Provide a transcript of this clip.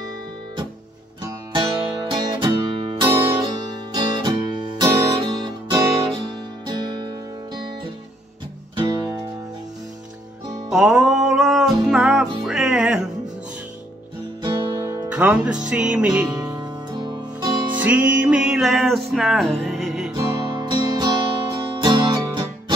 All of my friends come to see me last night.